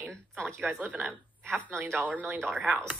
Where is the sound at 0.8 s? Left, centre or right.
Right.